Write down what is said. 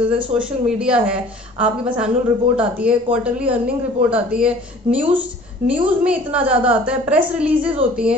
है, social media है, आपके पास एनुअल रिपोर्ट आती है, quarterly earning report आती है, न्यूज़ में इतना ज़्यादा आता है, प्रेस रिलीजेज होती हैं।